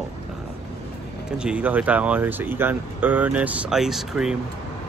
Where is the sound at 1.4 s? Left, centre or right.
Centre.